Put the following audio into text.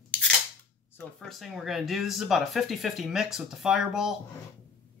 So the first thing we're going to do, this is about a 50-50 mix with the Fireball.